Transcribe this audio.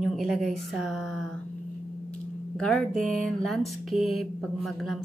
Yung ilagay sa garden, landscape, pag maglam.